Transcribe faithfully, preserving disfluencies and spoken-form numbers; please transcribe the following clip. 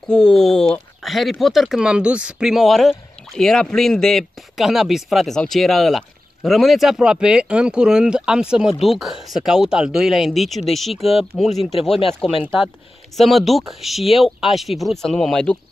Cu Harry Potter, când m-am dus prima oară, era plin de cannabis, frate, sau ce era ăla. Rămâneți aproape, în curând am să mă duc să caut al doilea indiciu, deși că mulți dintre voi mi-ați comentat să mă duc și eu aș fi vrut să nu mă mai duc.